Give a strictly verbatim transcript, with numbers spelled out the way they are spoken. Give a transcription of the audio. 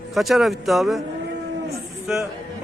Kaç ara bitti abi? Üst üste.